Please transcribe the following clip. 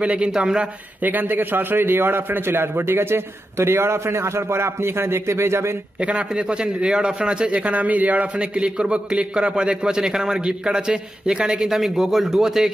পেলে কিন্তু আমরা এখান থেকে সরাসরি রিওয়ার্ড অপশানে চলে আসবো, ঠিক আছে। তো রিওয়ার্ড অপশানে আসার পরে আপনি এখানে দেখতে পেয়ে যাবেন, এখানে আপনি দেখতে পাচ্ছেন রিওয়ার্ড অপশান আছে। এখানে আমি রিওয়ার্ড অপশানে ক্লিক করব। ক্লিক করার পরে দেখতে পাচ্ছেন এখানে আমার গিফট কার্ড আছে। এখানে কিন্তু আমি গুগল ডুও থেকে